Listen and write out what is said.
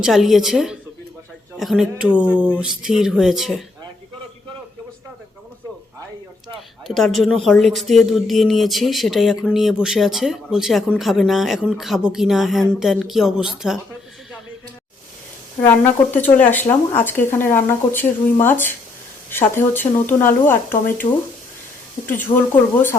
চালিয়েছে, এখন একটু স্থির হয়েছে। তো তার জন্য হরলিক্স দিয়ে দুধ দিয়ে নিয়েছি, সেটাই এখন নিয়ে বসে আছে। বলছে এখন খাবে না, এখন খাবো কি না, হ্যান ত্যান কি অবস্থা। রান্না করতে চলে আসলাম। আজকে এখানে রান্না করছি রুই মাছ, সাথে হচ্ছে নতুন আলু আর টমেটো। একটু ঝোল করব।